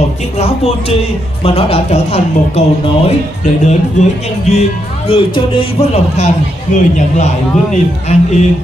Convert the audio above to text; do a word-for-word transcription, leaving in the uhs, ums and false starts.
Một chiếc lá vô tri mà nó đã trở thành một cầu nối để đến với nhân duyên, người cho đi với lòng thành, người nhận lại với niềm an yên.